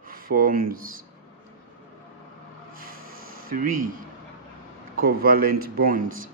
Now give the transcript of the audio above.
forms three covalent bonds.